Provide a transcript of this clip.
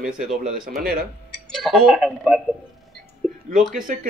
Se dobla de esa manera. O Un pato. Lo que se